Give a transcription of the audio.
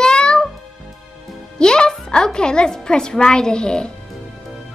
Now? Yes? Okay, let's press Ryder here.